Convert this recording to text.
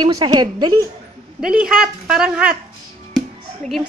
Mo sa head. Dali. Dali, hat. Parang hat. Lagay mo.